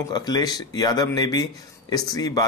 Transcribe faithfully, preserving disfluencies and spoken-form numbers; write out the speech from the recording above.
अखिलेश यादव ने भी इसी बात।